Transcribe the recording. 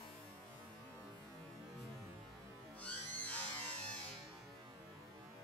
(no speech)